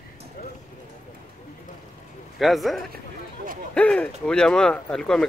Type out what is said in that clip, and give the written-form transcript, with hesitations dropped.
Gaza. Huyu jamaa alikuwa.